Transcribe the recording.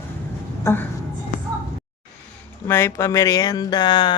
Ah. May pamerienda.